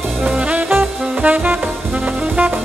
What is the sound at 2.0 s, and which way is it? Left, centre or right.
Brass instrument, right.